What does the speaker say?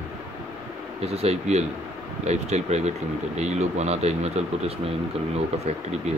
SSIPL lifestyle private limited, यही लोग बनाते हैं। हिमाचल प्रदेश में इनका लोगों का फैक्ट्री भी है।